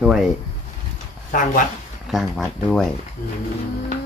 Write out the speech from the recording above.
ช่วย สร้างวัด สร้างวัดด้วย อืม